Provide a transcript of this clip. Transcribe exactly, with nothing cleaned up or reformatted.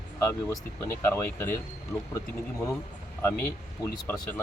हा व्यवस्थितपणे कारवाई करेल. लोकप्रतिनिधी म्हणून आम्ही पोलीस प्रशासनात.